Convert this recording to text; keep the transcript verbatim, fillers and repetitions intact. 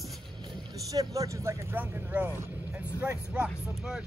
The ship lurches like a drunken rogue and strikes rocks submerged.